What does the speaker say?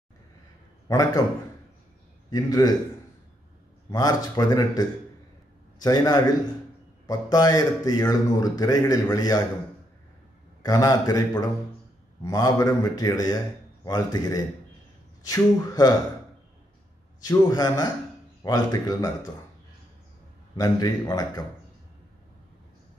வணக்கம். இன்று மார்ச் 18 சைனாவில் 10,700 திரைகளில் வெளியாகும் கனா திரைப்படம் மாபெரும் வெற்றியடைய வாழ்த்துகிறேன். சூ ஹ சூஹனா வாழ்த்துக்கள்னு அர்த்தம். நன்றி, வணக்கம்.